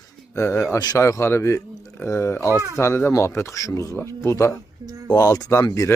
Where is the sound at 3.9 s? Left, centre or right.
Left.